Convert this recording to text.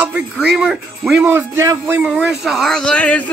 Creamer. We most definitely Marissa Hartline is.